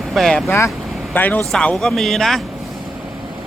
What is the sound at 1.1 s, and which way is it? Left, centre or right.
Speech, left.